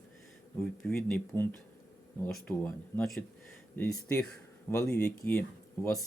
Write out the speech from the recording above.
у відповідний пункт налаштування. Значить, із тих валів, які у вас